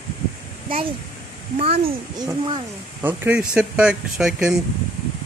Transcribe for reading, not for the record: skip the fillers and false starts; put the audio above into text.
Daddy, mommy is mommy. Okay, sit back so I can.